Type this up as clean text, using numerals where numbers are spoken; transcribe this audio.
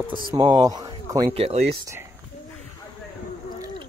It's a small clink at least.